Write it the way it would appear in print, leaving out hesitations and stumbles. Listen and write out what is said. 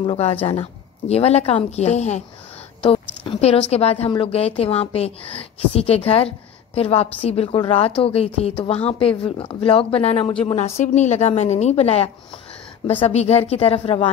लोग आ जाना, ये वाला काम किया है। तो फिर उसके बाद हम लोग गए थे वहाँ पे किसी के घर, फिर वापसी बिल्कुल रात हो गई थी, तो वहाँ पे व्लॉग बनाना मुझे मुनासिब नहीं लगा, मैंने नहीं बनाया। बस अभी घर की तरफ रवाना।